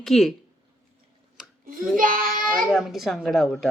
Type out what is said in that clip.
അമ്മയ്ക്ക് സങ്കടാവും കേട്ടോ.